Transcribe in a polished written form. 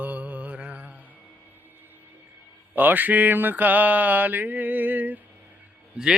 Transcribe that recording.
অসীম কালের যে।